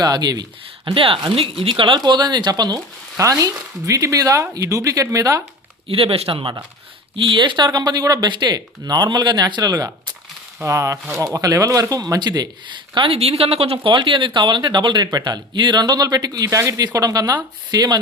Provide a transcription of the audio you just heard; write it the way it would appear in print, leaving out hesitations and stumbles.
ఆగేవి. అంటే అన్ని ఇది కలర్ పోదని నేను చెప్పను, కానీ వీటి మీద ఈ డూప్లికేట్ మీద ఇదే బెస్ట్ అనమాట. ఈ ఏ స్టార్ కంపెనీ కూడా బెస్టే, నార్మల్గా న్యాచురల్గా ఒక లెవెల్ వరకు మంచిదే. కానీ దీనికన్నా కొంచెం క్వాలిటీ అనేది కావాలంటే డబుల్ రేట్ పెట్టాలి. ఇది 200 పెట్టి ఈ ప్యాకెట్ తీసుకోవడం కన్నా సేమ్.